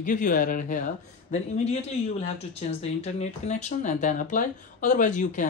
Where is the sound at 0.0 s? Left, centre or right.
Left.